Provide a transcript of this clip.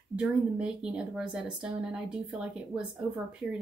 during the making of the Rosetta Stone, and I do feel like it was over a period